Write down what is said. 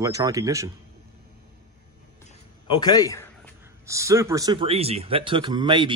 Electronic ignition. Okay, super, super easy. That took maybe